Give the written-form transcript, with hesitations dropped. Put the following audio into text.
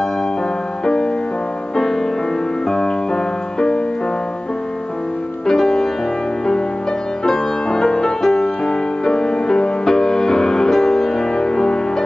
(no speech)